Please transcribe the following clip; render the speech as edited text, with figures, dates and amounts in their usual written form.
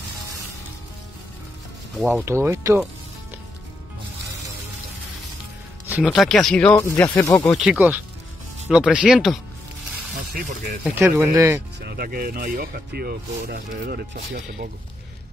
Guau, todo esto. Se nota que ha sido de hace poco, chicos. Lo presiento. No, sí, porque este duende. Se nota que no hay hojas, tío, por alrededor. Esto ha sido hace poco.